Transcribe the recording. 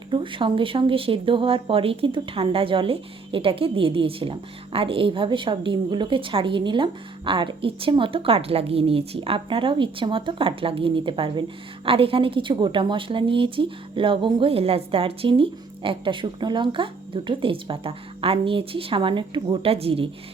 একটু সঙ্গে সঙ্গে সেদ্ধ হওয়ার পরেই কিন্তু ঠান্ডা জলে এটাকে দিয়ে দিয়েছিলাম। আর এইভাবে সব ডিমগুলোকে ছাড়িয়ে নিলাম আর ইচ্ছে মতো কাট লাগিয়ে নিয়েছি। আপনারাও ইচ্ছে মতো কাট লাগিয়ে নিতে পারবেন। আর এখানে কিছু গোটা মশলা নিয়েছি, লবঙ্গ, এলাচ, দারচিনি, একটা শুকনো লঙ্কা, দুটো তেজপাতা, আর নিয়েছি সামান্য একটু গোটা জিরে।